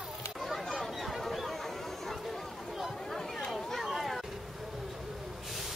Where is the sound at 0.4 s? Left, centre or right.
Centre.